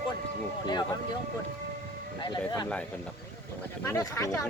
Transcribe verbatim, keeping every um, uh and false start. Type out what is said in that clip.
งูปูครับ ผู้ใดทำลายเพิ่นดอกเป็นงูปู